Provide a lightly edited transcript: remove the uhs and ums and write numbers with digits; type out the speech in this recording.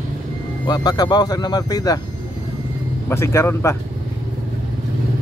Wa pa kabaw sa namartida. Basig karon pa.